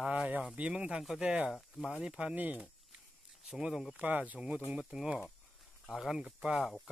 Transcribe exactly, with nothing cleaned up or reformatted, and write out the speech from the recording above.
아, 야, biming tangkode mani pani songo donggipa songo dongmitingo agangipa.